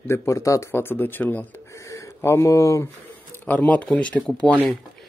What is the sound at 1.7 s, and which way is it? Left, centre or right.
Speech, left.